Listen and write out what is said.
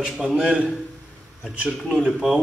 Панель отчеркнули по